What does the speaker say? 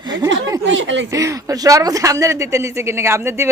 শরবত আপনারা দিতে নিচে কিনে আপনি দিবেন।